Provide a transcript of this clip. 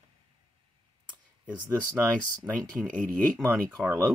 Is this nice 1988 Monte Carlo.